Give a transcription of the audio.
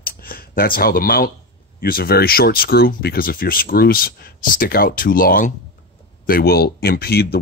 That's how the mount. Use a very short screw, because if your screws stick out too long, they will impede the